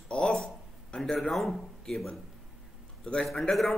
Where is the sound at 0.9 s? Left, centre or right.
Centre.